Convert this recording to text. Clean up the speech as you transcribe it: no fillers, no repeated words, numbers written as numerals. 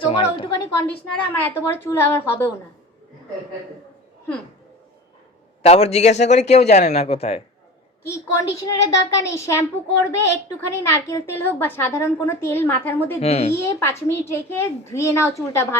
তোমার ওইটুখানি কন্ডিশনারে আমার এত বড় চুল আবার হবেও না। তারপর জিজ্ঞাসা করি কেউ জানে না কোথায়। কি কন্ডিশনারের দরকার নেই, শ্যাম্পু করবে একটুখানি নারকেল তেল হোক বা সাধারণ কোনো তেল মাথার মধ্যে দিয়ে 5 মিনিট রেখে ধুয়ে নাও চুলটা।